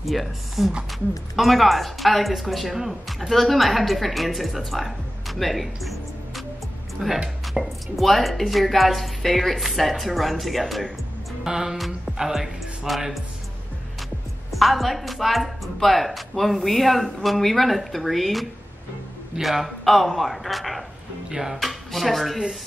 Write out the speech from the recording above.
Yes. Oh my gosh, I like this question. Oh. I feel like we might have different answers, that's why. Maybe. Okay. What is your guys' favorite set to run together? I like slides. I like the slides, but when we run a 3, Yeah. oh my god. Yeah. When it works. Chef's kiss.